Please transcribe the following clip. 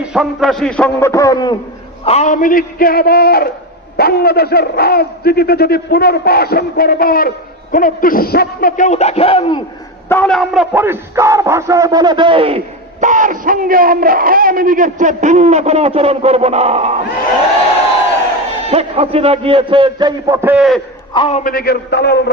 সন্ত্রাসী সংগঠন আওয়ামী লীগকে আবার বাংলাদেশের রাজনীতিতে যদি পুনর্বাসন করবার কোন দুঃস্বপ্ন কেউ দেখেন, তাহলে আমরা পরিষ্কার ভাষায় বলে দেই, তার সঙ্গে আমরা আওয়ামী লীগের চেয়ে ভিন্ন কোন আচরণ করব না। শেখ হাসিনা গিয়েছে যেই পথে, আওয়ামী লীগের দালাল।